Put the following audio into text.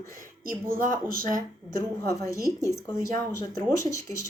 І була уже друга вагітність, коли я вже трошечки.